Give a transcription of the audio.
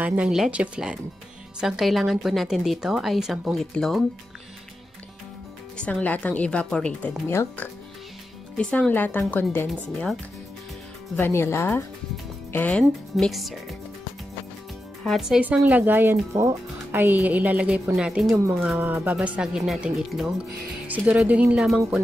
Ng leche flan. So, ang kailangan po natin dito ay 10 itlog, isang latang evaporated milk, isang latang condensed milk, vanilla, and mixer. At sa isang lagayan po ay ilalagay po natin yung mga babasagin nating itlog. Siguraduhin lamang po